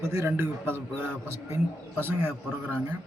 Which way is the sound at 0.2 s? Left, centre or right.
Right.